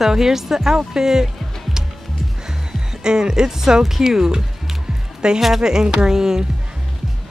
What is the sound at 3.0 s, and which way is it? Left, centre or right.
Speech, centre.